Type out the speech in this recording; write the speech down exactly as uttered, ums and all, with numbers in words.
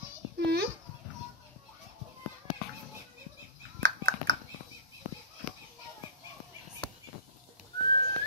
Hmm?